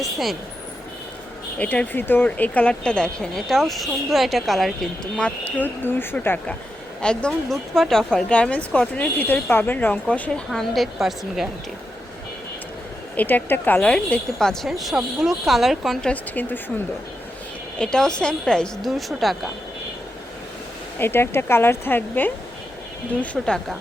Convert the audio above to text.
Same. এটার ভিতর এই কালারটা দেখেন, এটাও সুন্দর একটা কালার কিন্তু, মাত্র 200 টাকা। একদম লুটপাট অফার। গার্মেন্টস কটনের ভিতরে পাবেন রংকসের 100% গ্যারান্টি। এটা একটা কালার দেখতে পাচ্ছেন, সবগুলো কালার কন্ট্রাস্ট কিন্তু সুন্দর। এটাও সেম প্রাইস 200 টাকা। এটা একটা কালার থাকবে 200 টাকা।